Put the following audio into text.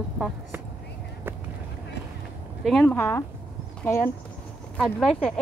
Pass. Tingnan mo ha. Ngayon, advice eh.